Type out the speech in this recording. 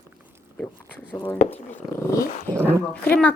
요 두서번 TV 크레마.